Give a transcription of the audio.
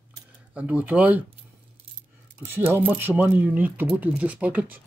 And we try to see how much money you need to put in this pocket.